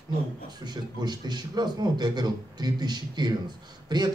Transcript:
Ну, существенно больше 1000 градусов, ну, вот я говорил, 3000 кельвинов. При этом